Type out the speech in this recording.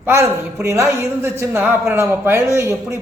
பாருங்க, இப்படிலாம் இருந்துச்சுன்னா அப்புறம் நம்ம பயலுக எப்படி